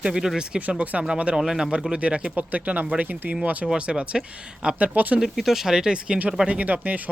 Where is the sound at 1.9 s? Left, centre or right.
Right.